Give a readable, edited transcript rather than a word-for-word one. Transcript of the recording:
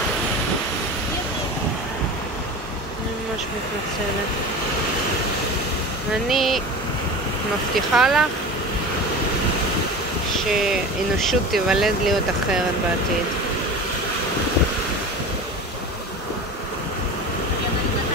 אני ממש מתנצלת. אני מבטיחה לך שאנושות תיוולד להיות אחרת בעתיד.